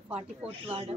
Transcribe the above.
44th ward.